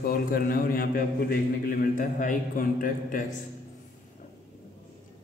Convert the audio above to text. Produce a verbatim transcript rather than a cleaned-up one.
Scroll करना है और यहाँ पे आपको देखने के लिए मिलता है high contract tax.